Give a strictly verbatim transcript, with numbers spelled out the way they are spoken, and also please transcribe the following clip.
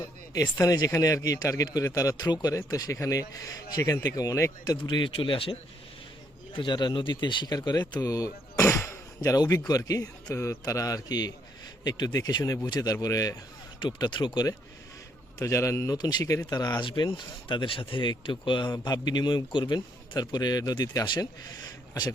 স্থানে যেখানে আর কি টার্গেট করে তারা থ্রো করে, তো সেখানে সেখান থেকে অনেকটা দূরে চলে আসে। তো যারা নদীতে শিকার করে, তো যারা অভিজ্ঞ আর কি, তো তারা আর কি একটু দেখে শুনে বুঝে তারপরে টোপটা থ্রো করে। তো যারা নতুন শিকারী তারা আসবেন, তাদের সাথে একটু ভাব বিনিময় করবেন, তারপরে নদীতে আসেন। আশা।